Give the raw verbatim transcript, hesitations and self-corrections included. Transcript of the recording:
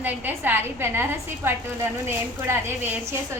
అంటే శారీ బెనారసీ పట్టులను నేను కూడా అదే వేర్ చేసి.